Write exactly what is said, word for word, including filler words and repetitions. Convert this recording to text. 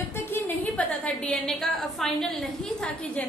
जब तक ये नहीं पता था, डीएनए का फाइनल नहीं था कि।